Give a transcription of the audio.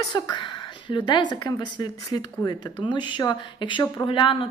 Список людей, за ким ви слідкуєте, тому що якщо проглянути